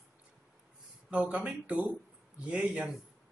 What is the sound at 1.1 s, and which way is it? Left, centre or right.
Speech, centre.